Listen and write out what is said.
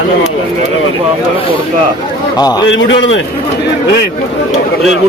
ആ. മുടി വേണമെന്നേ.